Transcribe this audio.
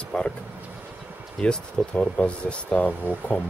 Spark. Jest to torba z zestawu combo.